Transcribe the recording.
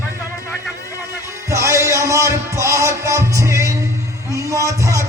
তাই আমার পা কাঁপছে, মাথা।